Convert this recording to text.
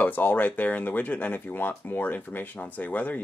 It's all right there in the widget, and if you want more information on, say, weather, you